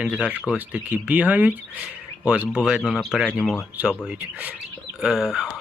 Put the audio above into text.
Індичатка ось такі бігають. Ось, бо видно, на передньому дзьобають.